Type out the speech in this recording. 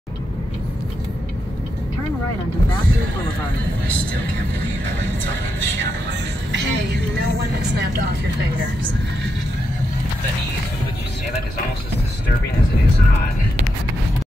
Turn right onto Bathroom Boulevard. I still can't believe I let you talk me into shower. Hey, no one snapped off your fingers. The ease with which you say that is almost as disturbing as it is hot.